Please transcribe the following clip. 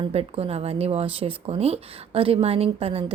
పెట్టుకొని అవన్నీ వాష్ చేసుకొని రిమైనింగ్ పని అంతా.